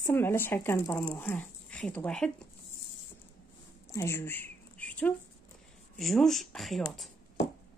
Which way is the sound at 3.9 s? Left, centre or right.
Centre.